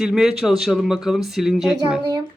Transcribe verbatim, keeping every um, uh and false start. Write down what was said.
Silmeye çalışalım bakalım silinecek mi? Heyecanlıyım.